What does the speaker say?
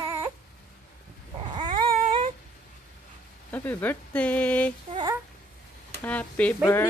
Happy birthday. Happy birthday.